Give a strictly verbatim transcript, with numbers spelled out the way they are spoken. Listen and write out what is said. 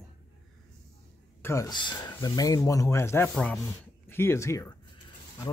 'Cause the main one who has that problem, he is here. I don't